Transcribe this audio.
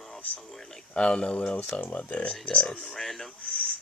Off somewhere, like I don't know what I was talking about there, guys. Just on the random.